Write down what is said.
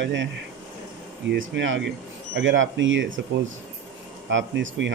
जाए, ये इसमें आ गया। अगर आपने ये सपोज़ आपने इसको यहाँ।